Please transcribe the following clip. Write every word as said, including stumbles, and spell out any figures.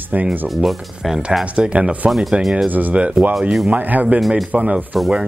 Things look fantastic. And the funny thing is, is that while you might have been made fun of for wearing